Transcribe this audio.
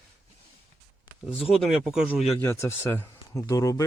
Згодом я покажу, як я це все доробив.